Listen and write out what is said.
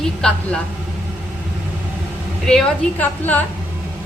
কাতলা, রেওয়াজি কাতলা।